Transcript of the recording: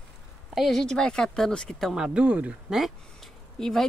Aí a gente vai catando os que estão maduros, né? E vai